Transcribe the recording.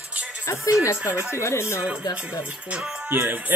I seen that cover too. I didn't know that's what that was for. Yeah.